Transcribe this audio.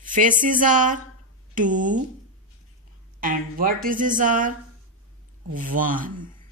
Faces are 2 and vertices are 1.